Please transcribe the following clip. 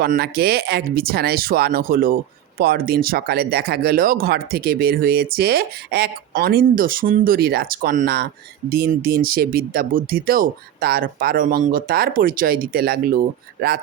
কন্যাকে এক বিছানায় শোয়ানো হলো। পরদিন সকালে দেখা গেল ঘর থেকে বের হয়েছে এক অনিন্দ্য সুন্দরী রাজকন্যা। দিন দিন সে বিদ্যা বুদ্ধিতেও তার পারঙ্গমতার পরিচয় দিতে লাগলো।